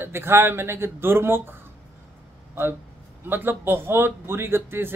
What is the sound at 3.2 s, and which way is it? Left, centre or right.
A man's voice, right.